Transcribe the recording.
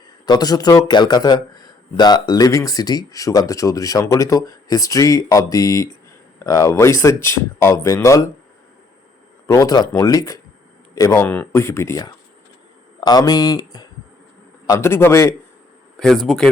তথ্যসূত্র Calcutta the living city, Sukanta Chowdhury সংকলিত, history of the Vaishyas of Bengal, Pramathanath Mallick এবং Wikipedia. আমি আন্তরিকভাবে ফেসবুকের।